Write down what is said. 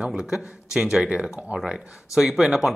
உங்களுக்கு சேஞ்ச் ஆகிட்டே இருக்கும். ஆல்ரைட், ஸோ இப்போ என்ன பண்ணுறோம்?